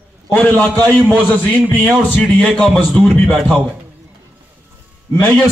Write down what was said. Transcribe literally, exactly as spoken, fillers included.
और इलाकाई मोअज़्ज़िज़ीन भी हैं और C D A का मजदूर भी बैठा हुआ है। मैं ये।